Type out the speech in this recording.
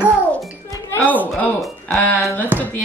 Gold. Oh, let's put the